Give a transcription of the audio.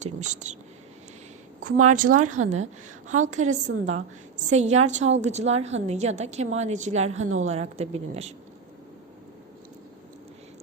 Geliştirmiştir. Kumarcılar Hanı, halk arasında Seyyar Çalgıcılar Hanı ya da Kemaneciler Hanı olarak da bilinir.